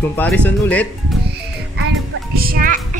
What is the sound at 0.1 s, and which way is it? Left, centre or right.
Speech, centre.